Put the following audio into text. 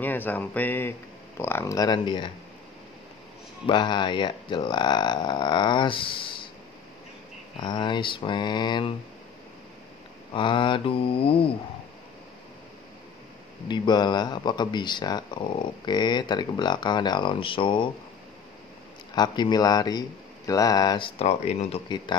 Sampai pelanggaran dia. Bahaya jelas. Nice man. Aduh. Dybala apakah bisa? Oke, tarik ke belakang ada Alonso. Hakimi lari, jelas throw in untuk kita.